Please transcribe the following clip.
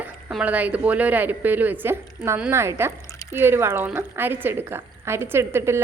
നമ്മളതാ ഇതുപോലെ ഒരു അരിപ്പയിൽ വെച്ച് നന്നായിട്ട് ഈ ഒരു വളമൊന്ന് അരിച്ചെടുക്കുക. അരിച്ചെടുത്തിട്ടില്ല.